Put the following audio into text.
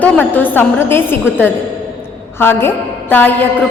ಮತ್ತು ಸಮೃದ್ಧಿ ಸಿಗುತ್ತದೆ. ಹಾಗೆ ತಾಯಿಯ ಕೃಪೆ.